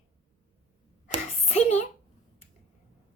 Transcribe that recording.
Seni.